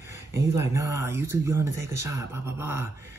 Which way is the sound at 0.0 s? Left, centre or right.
Centre.